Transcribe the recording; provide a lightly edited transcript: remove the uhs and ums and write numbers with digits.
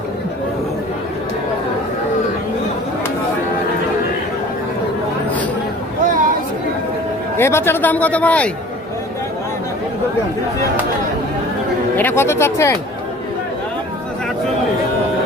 এই বাচ্চাটার দাম কত ভাই? এটা কত চাচ্ছেন?